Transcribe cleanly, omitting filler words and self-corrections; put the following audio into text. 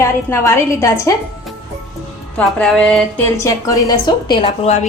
આ રીતના વારી લીધા છે. તો આપણે હવે તેલ ચેક કરી લેશું. તેલ આપણું આવી.